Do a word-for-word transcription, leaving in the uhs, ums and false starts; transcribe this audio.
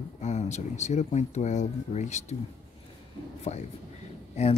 uh, sorry, zero point one two raised to five. And